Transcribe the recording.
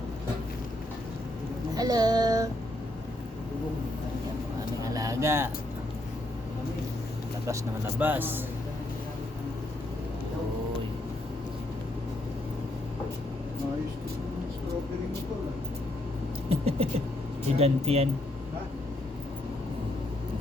Hello! Ayan ang aming alaga. Labas ng labas. Uy. Ayos din yung strawberry mo, tol, ah. Higanti yan. Ha?